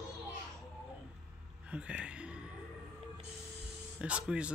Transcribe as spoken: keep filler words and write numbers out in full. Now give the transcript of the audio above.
Okay. Let's squeeze.